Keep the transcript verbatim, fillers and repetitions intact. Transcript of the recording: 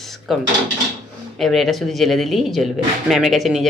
Complete. এবারে এটা শুধু জ্বেলে দিলেই জ্বলবে। ম্যামের কাছে নিয়ে।